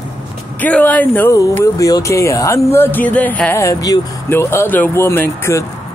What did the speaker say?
Girl, I know we'll be okay. I'm lucky to have you. No other woman could.